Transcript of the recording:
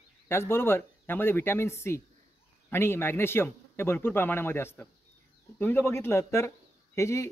त्याचबरोबर यामध्ये vitamin C आणि मॅग्नेशियम हे भरपूर प्रमाणामध्ये असतं. तुम्ही जर बघितलं तर हे जी